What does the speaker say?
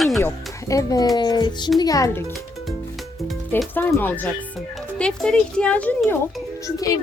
Yok. Evet, şimdi geldik. Defter mi alacaksın? Deftere ihtiyacın yok. Çünkü evde